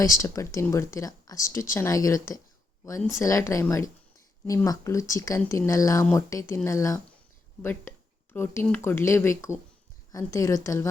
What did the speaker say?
ಇಷ್ಟಪಟ್ಟು ತಿನ್ಬಿಡ್ತೀರ, ಅಷ್ಟು ಚೆನ್ನಾಗಿರುತ್ತೆ. ಒಂದು ಸಲ ಟ್ರೈ ಮಾಡಿ. ನಿಮ್ಮ ಮಕ್ಕಳು ಚಿಕನ್ ತಿನ್ನಲ್ಲ, ಮೊಟ್ಟೆ ತಿನ್ನಲ್ಲ, ಬಟ್ ಪ್ರೋಟೀನ್ ಕೊಡಲೇಬೇಕು ಅಂತ ಇರುತ್ತಲ್ವ.